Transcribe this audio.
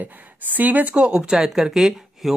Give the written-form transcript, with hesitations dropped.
Sewage को उपचारित करके।